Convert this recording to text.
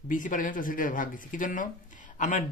BC পারের জন্য 64 ভাগ দিচ্ছি। কি জন্য? আমরা